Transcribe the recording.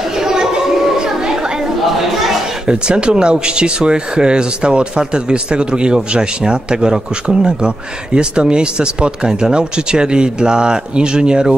Centrum Nauk Ścisłych zostało otwarte 22 września tego roku szkolnego. Jest to miejsce spotkań dla nauczycieli, dla inżynierów.